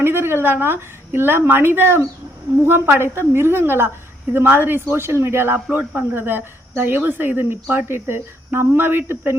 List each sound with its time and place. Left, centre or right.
0.0 s speech: right